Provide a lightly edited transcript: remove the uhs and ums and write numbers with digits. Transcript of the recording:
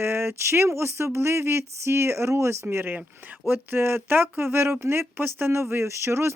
Чим особливі ці розміри? От так виробник постановив, що розмір